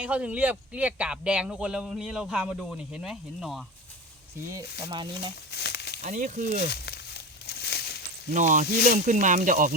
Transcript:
เขาถึงเรียกกาบแดงทุกคนแล้ววันนี้เราพามาดูนี่เห็นไหมเห็นหน่อ สีประมาณนี้ไหม อันนี้คือ หน่อที่เริ่มขึ้นมามันจะออก